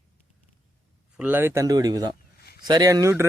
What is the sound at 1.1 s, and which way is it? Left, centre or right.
Speech, centre.